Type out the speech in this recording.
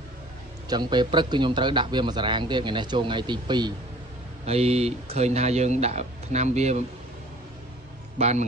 ចឹងពេលព្រឹកគឺខ្ញុំត្រូវដាក់វាមួយសារាងទៀតថ្ងៃនេះចូលថ្ងៃទី2ហើយឃើញថាយើងដាក់ថ្នាំវាបាន។